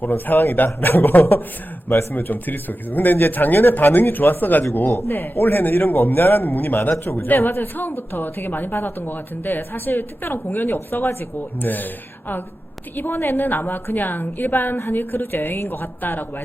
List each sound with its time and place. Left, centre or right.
0.0 s a woman's voice: left
10.9 s a man's voice: left
11.3 s a woman's voice: left
13.0 s a woman's voice: left